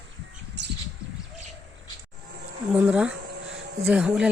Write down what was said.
বন্ধুরা, যে।